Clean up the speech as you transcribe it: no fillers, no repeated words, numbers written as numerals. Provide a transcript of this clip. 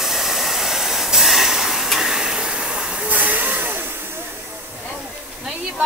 Nee, hier.